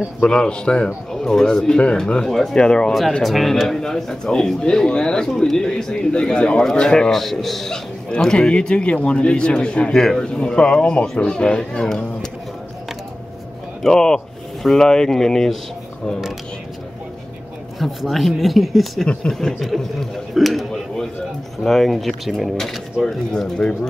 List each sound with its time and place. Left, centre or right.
0.3 s speech: centre
2.2 s speech: centre
2.5 s speech: centre
3.2 s speech: centre
13.8 s speech: centre
17.7 s a man's voice: centre